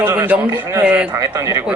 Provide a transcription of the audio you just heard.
여러분, 영국 배 당했던 일이고요.